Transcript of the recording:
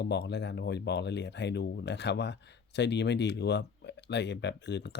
บอกแล้วกันผมจะบอกรายละเอียดให้ดูนะครับว่าใช้ดีไม่ดีหรือว่ารายละเอียดแบบอื่นก็